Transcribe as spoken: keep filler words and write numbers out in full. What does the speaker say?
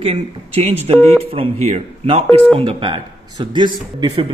Can change the lead from here. Now it's on the pad. So this defibrillator.